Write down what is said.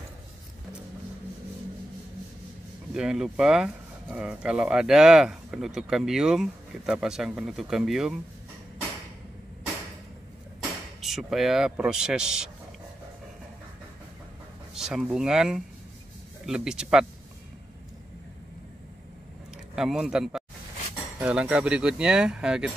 Jangan lupa kalau ada penutup kambium, kita pasang penutup kambium supaya proses sambungan lebih cepat. Namun tanpa langkah berikutnya kita